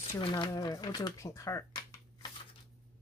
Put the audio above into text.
Do another, we'll do a pink heart.